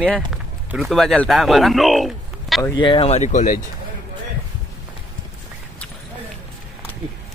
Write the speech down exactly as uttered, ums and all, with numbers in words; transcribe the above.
है, रुतबा चलता है हमारा। Oh, no! और ये है हमारी कॉलेज।